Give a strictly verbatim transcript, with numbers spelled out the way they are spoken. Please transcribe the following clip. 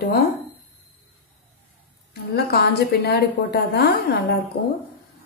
நல்லா காஞ்ச பின்னாடி போட்டால் தான் நல்லாயிருக்கும்.